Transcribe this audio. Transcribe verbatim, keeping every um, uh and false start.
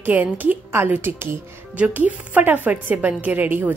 की आलू टिक्की, जो कि फटाफट से बन के रेडी हो।